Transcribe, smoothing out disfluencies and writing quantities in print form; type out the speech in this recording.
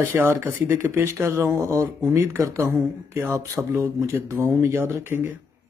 अशार कसीदे के पेश कर रहा हूँ और उम्मीद करता हूँ कि आप सब लोग मुझे दुआओं में याद रखेंगे।